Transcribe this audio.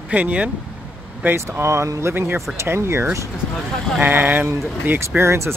Opinion based on living here for 10 years and the experiences.